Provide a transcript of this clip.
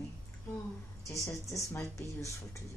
Oh. She says, this might be useful to you.